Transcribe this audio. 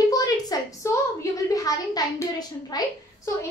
Before itself. So you will be having time duration, right? So